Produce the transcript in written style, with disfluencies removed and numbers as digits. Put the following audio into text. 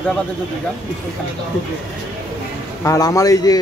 হায়দ্রাবাদে যদি যান। আর আমার এই যে।